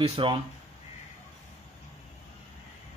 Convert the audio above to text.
This ROM.